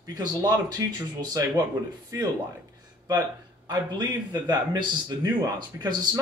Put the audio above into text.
Because a lot of teachers will say, what would it feel like? But I believe that that misses the nuance, because it's